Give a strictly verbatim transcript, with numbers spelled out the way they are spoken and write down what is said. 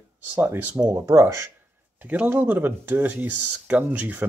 slightly smaller brush to get a little bit of a dirty, scungy finish.